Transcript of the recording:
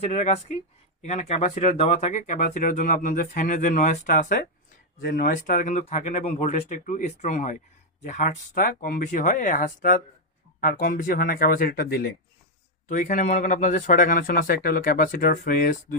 ক্যাপাসিটারের কাজ কি, এখানে ক্যাপাসিটার দেওয়া থাকে। ক্যাপাসিটারের জন্য আপনাদের ফ্যানের যে নয়েজটা আছে, যে নয়েজটা কিন্তু থাকে না এবং ভোল্টেজটা একটু স্ট্রং হয়, যে হার্টসটা কম বেশি হয়, এই হার্টসটা আর কম বেশি হয় না ক্যাপাসিটারটা দিলে। তো এখানে মনে করেন আপনাদের 6টা কানেকশন আছে, একটা হলো ক্যাপাসিটার, ফেজ,